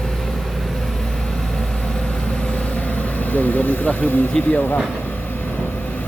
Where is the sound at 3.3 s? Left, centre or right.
Left.